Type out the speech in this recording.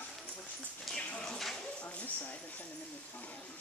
What you on this side and send them in the tunnel.